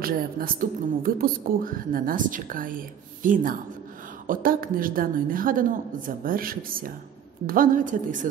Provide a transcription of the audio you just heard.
Отже, в наступному випуску на нас чекає фінал. Отак неждано й негадано завершився 12-й сезон.